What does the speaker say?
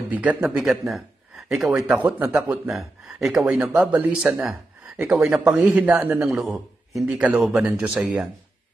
Bigat na bigat na. Ikaw ay takot na takot na. Ikaw ay nababalisan na. Ikaw ay napanghihinaan na ng loob. Hindi kalooban ng Diyos ay yan.